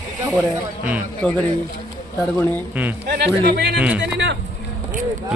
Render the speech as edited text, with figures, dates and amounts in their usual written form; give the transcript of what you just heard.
ಅವರೆ, ತೊಗರಿ, ತಡಗುಣಿ, ಹುಳ್ಳಿ.